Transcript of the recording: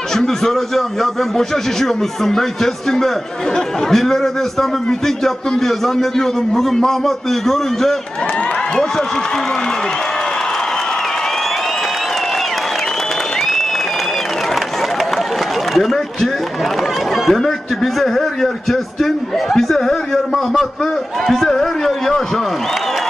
Şimdi soracağım ya, ben boşa şişiyormuşsun. Ben Keskin'de dillere destan bir miting yaptım diye zannediyordum. Bugün Mahmatlı'yı görünce boşa şiştiğimi anladım. Demek ki bize her yer Keskin, bize her yer Mahmatlı, bize her yer Yaşan.